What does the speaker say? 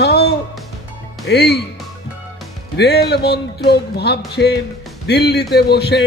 এই রেল মন্ত্রক ভাবছেন দিল্লিতে বসে।